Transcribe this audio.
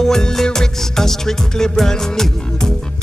Our lyrics are strictly brand new.